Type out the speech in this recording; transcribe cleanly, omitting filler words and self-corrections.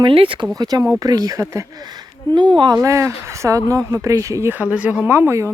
Хмельницькому, хоча мав приїхати. Ну, але все одно ми приїхали з його мамою.